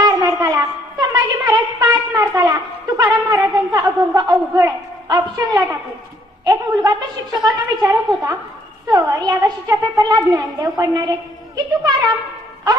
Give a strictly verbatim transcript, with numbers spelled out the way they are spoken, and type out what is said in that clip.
चार मार्काला, संभाजी महाराज पाच मार्काला, तुकाराम महाराजांचा अभंग अवघड आहे, ऑप्शनला टाकू. एक मुलगा तर शिक्षकांना विचारत होता, सर, या वर्षीच्या पेपरला ज्ञानदेव पडणार आहेत की तुकाराम?